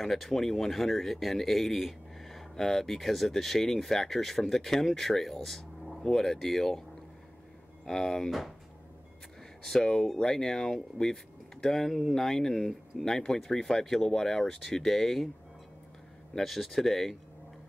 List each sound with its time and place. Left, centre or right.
0.0 s speech: centre
7.8 s speech: centre
8.3 s speech: centre
9.6 s speech: centre
16.3 s speech: centre